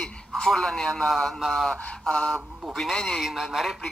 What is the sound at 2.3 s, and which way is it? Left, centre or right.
Speech, centre.